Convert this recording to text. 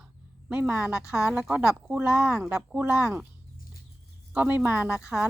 ไม่มานะคะ แล้วก็ดับคู่ล่าง ดับคู่ล่าง ก็ไม่มานะคะ